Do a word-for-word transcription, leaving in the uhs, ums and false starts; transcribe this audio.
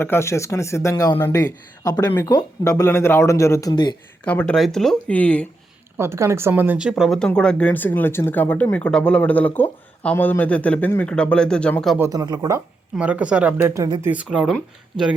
దరఖాస్తు చేసుకుని సిద్ధంగా ఉండండి. అప్పుడే మీకు డబ్బులు అనేది రావడం జరుగుతుంది. కాబట్టి రైతులు ఈ పథకానికి సంబంధించి ప్రభుత్వం కూడా గ్రీన్ సిగ్నల్ ఇచ్చింది కాబట్టి మీకు డబ్బుల విడుదలకు ఆమోదం అయితే తెలిపింది. మీకు డబ్బులు అయితే జమ కాబోతున్నట్లు కూడా మరొకసారి అప్డేట్ అనేది తీసుకురావడం జరిగింది.